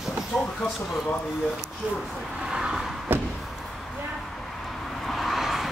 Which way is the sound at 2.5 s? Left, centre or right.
Centre.